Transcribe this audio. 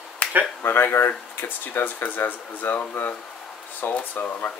Okay. My Vanguard gets 2,000 because it has Zelda Soul, so I'm at